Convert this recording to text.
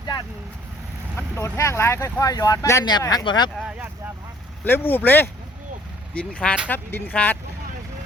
ย่านมันโดดแห้งหลายค่อยๆหยอด ย่านแหนบหักบ่ครับ เออย่านแหนบหัก เลยวูบเลย ดินขาดครับ ดินขาด